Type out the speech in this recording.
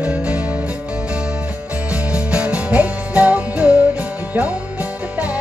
Cake's no good if you don't mix the batter.